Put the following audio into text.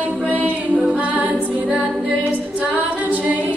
Rain reminds me that there's time to change.